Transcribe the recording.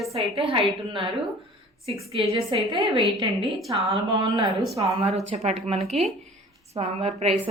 అయితే హైట్ ఉన్నారు. 6 kgs అయితే వెయిట్ అండి. చాలా బాగున్నారు స్వామివారు. వచ్చేపాటికి మనకి స్వామివారి ప్రైస్.